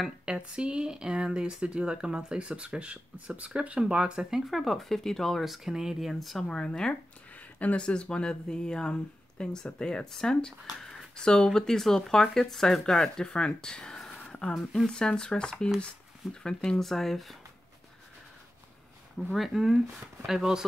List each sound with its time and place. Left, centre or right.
0.2 s speech: centre
4.5 s speech: centre
5.4 s speech: centre
6.5 s speech: centre
14.2 s a sound: left
14.5 s speech: centre
14.9 s speech: centre
19.3 s speech: centre